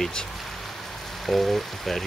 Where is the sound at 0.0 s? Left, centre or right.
Centre.